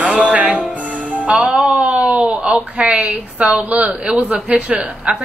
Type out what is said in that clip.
Okay. Oh, okay. So look, it was a picture. I think.